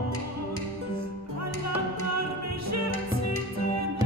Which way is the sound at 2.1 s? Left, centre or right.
Right.